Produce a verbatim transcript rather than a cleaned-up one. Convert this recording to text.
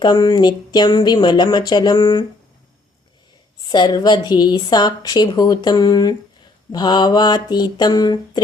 नित्यं विमलमचलं सर्वधी साक्षिभूतं भावातीतं.